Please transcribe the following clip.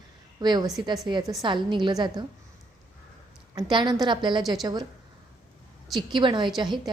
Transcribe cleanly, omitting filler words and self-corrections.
व्यवस्थित असं याचं साल निघलं जातं. आणि त्यानंतर आपल्याला ज्याच्यावर चिक्की बनवायची आहे त्या.